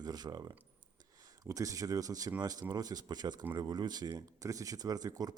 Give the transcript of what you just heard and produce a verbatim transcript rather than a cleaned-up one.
Держави. У тисяча дев'ятсот сімнадцятому році, з початком революції, тридцять четвертий корпус.